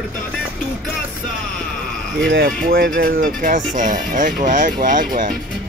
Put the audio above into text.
De tu casa. Y la puerta de tu casa. Agua, agua, agua.